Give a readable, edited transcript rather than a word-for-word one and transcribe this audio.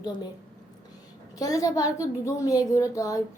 Dudomi. Kelete Parkı Dudomi'ye göre daha.